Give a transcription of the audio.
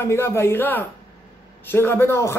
המילה וירא של רבנו.